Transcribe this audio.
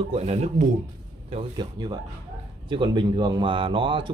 Gọi là nước bùn theo cái kiểu như vậy. Chứ còn bình thường mà nó.